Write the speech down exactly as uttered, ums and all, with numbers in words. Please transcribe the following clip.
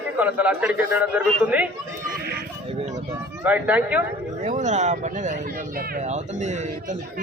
కొలతలు అక్కడికే తేయడం జరుగుతుంది. Right, thank you. ఏముందిరా బండి అవతలి ఇతలి.